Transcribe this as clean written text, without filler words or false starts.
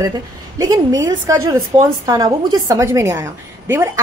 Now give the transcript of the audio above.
रहे थे, लेकिन मेल्स का जो रिस्पॉन्स था ना वो मुझे समझ में नहीं आया। They were